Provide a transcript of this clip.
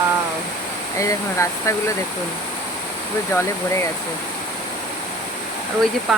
এই দেখুন রাস্তাগুলো দেখুন, পুরো জলে ভরে গেছে। আর ওই যে।